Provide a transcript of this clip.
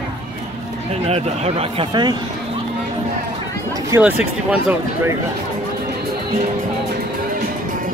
Heading out to Hard Rock Cafe. Tequila 61's over right.